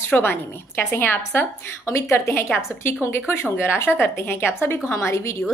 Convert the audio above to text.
एस्ट्रोवाणी में। कैसे हैं आप सब? उम्मीद करते हैं कि आप सब ठीक होंगे, खुश होंगे और आशा करते हैं कि आप सभी को हमारी वीडियो।